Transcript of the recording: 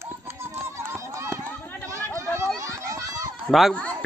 भाग।